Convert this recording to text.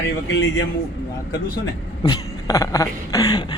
વકીલની જેમ હું વાત કરું છું ને.